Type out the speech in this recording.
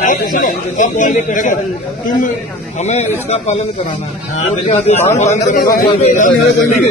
तुम हमें इसका पालन कराना है।